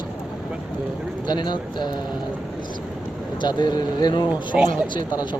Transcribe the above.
তো জানি না, যাদের রেনু সময় হচ্ছে তারা সবাই।